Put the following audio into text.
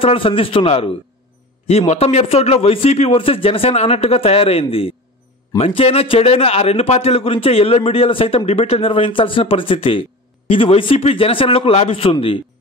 సంధిస్తున్నారు. ఈ మొత్తం ఎపిసోడ్లో వైసీపీ వర్సెస్ జనసేన అన్నట్టుగా తయారైంది. మంచైనా చెడైనా ఆ రెండు పార్టీల గురించే ఎల్లో మీడియాలో సైతం డిబేట్లు నిర్వహించాల్సిన పరిస్థితి. ఇది వైసీపీ జనసేనలకు లాభిస్తుంది.